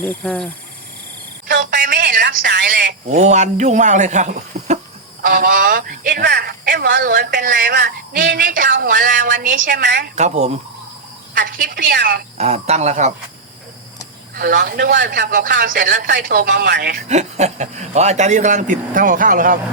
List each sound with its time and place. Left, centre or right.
0.0 s speech: centre
1.5 s telephone: right
3.1 s speech: right
10.2 s speech: right
12.4 s speech: right
14.3 s a man's voice: right
17.1 s speech: right